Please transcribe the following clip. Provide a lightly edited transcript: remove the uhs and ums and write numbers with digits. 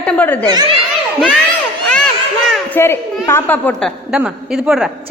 ஆட்டம் போடுறது? சரி, பாப்பா போட்டுற. இந்தம்மா, இது போடுற.